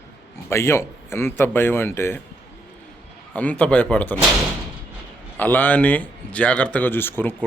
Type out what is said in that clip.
భయం, ఎంత భయం అంటే అంత భయపడుతున్నారు. అలా అని జాగ్రత్తగా చూసి కొనుక్కో.